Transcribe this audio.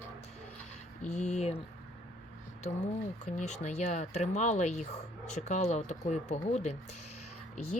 І тому, звісно, я тримала їх, чекала такої погоди.